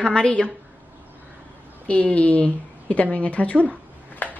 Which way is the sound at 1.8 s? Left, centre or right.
Left.